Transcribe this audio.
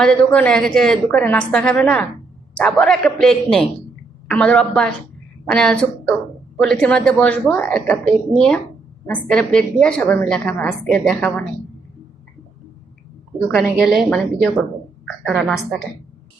আমাদের দোকানে যে দোকানে নাস্তা খাবে না, তারপরে একটা প্লেট নেই, আমাদের অভ্যাস, মানে পলিথিনের মধ্যে বসবো, একটা প্লেট নিয়ে নাস্তার প্লেট দিয়ে সবাই মিলে খাবো। আজকে দেখাবো না, দোকানে গেলে মানে ভিডিও করবো ওরা নাস্তাটা।